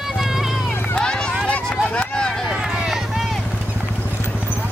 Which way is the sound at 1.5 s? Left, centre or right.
Centre.